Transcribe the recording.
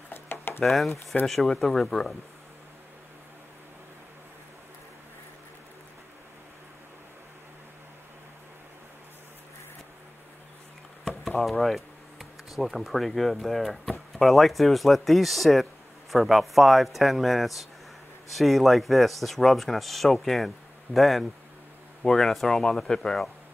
Then finish it with the rib rub. All right, it's looking pretty good there. What I like to do is let these sit for about 5-10 minutes. See, like this rub's gonna soak in. Then we're gonna throw them on the pit barrel.